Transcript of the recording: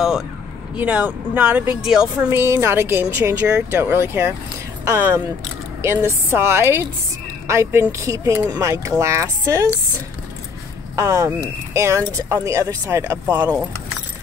You know, not a big deal for me, not a game changer, don't really care. In the sides, I've been keeping my glasses, and on the other side, a bottle.